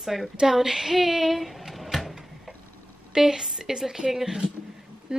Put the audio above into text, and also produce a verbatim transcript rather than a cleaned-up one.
So down here, this is looking